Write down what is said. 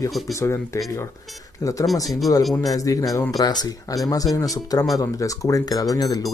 Viejo episodio anterior. La trama sin duda alguna es digna de un Razzie. Además hay una subtrama donde descubren que la dueña del lugar